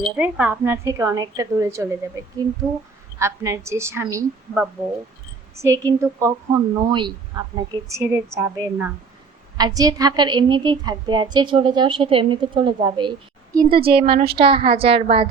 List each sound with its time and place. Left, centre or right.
0.2 s a woman's voice: centre